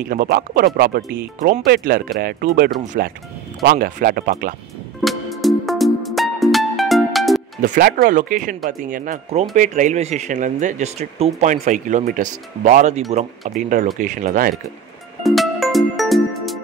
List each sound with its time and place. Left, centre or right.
0.0 s speech: right
5.0 s music: centre
7.6 s speech: right
15.2 s music: centre